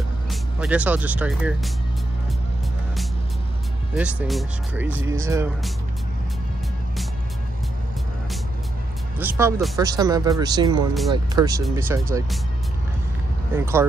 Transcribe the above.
I guess I'll just start here. This thing is crazy as hell. This is probably the first time I've ever seen one in like person besides like in car.